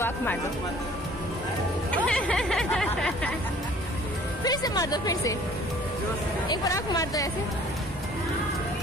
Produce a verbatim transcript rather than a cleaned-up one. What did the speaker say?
आँख मार दो, फिर से मार दो, फिर से एक बार आँख मार दो ऐसे।